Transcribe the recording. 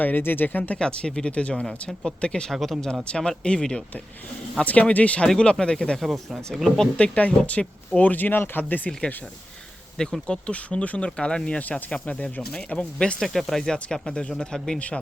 বাইরে যে যেখান থেকে আজকে ভিডিওতে জয়েন আছেন প্রত্যেকে স্বাগতম জানাচ্ছি আমার এই ভিডিওতে। আজকে আমি যেই শাড়িগুলো আপনাদেরকে দেখাবো ফ্রেন্ডস, এগুলো প্রত্যেকটাই হচ্ছে অরিজিনাল খাদ্য সিল্কের শাড়ি। দেখুন কত সুন্দর সুন্দর কালার নিয়ে আসছে আজকে আপনাদের জন্য এবং বেস্ট একটা প্রাইসে আজকে আপনাদের জন্য থাকবে ইনশাআল্লাহ।